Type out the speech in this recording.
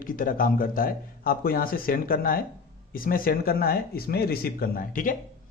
की तरह काम करता है। आपको यहाँ से सेंड करना है, इसमें सेंड करना है, इसमें रिसीव करना है, ठीक है।